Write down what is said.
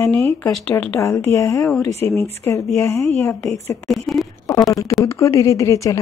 मैंने कस्टर्ड डाल दिया है और इसे मिक्स कर दिया है, ये आप देख सकते हैं। और दूध को धीरे धीरे चला।